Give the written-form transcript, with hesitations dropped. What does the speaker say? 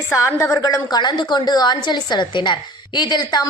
சார்ந்தவர்களும் கலந்து கொண்டு அஞ்சலி செலுத்தினர். இதில்.